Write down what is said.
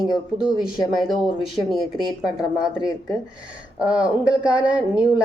நீங்கள் ஒரு புது விஷயமா ஏதோ ஒரு விஷயம் நீங்கள் க்ரியேட் பண்ணுற மாதிரி இருக்குது. உங்களுக்கான நியூ.